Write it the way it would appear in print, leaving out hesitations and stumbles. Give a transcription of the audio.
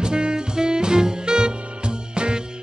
(no speech)